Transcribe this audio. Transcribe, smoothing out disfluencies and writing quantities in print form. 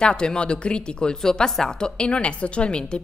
In modo critico il suo passato e non è socialmente.